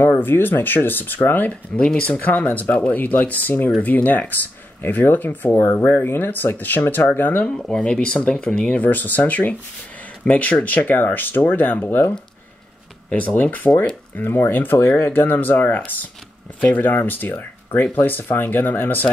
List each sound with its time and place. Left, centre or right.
0.2 s speech: left
1.8 s speech: left
2.2 s speech: left
7.8 s speech: centre
8.7 s speech: left
13.1 s speech: left
14.2 s speech: left